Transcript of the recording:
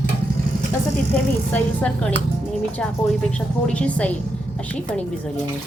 तसंच इथे मी सैलसर कणिक, नेहमीच्या पोळीपेक्षा थोडीशी सैल अशी कणिक भिजवली आहे.